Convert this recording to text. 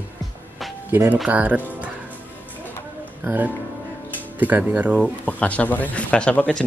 Gini anu karet. Karet diganti karo bekas apa kayak? Bekas apa kayak?